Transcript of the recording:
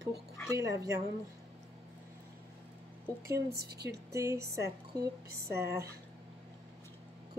Pour couper la viande. Aucune difficulté, ça coupe.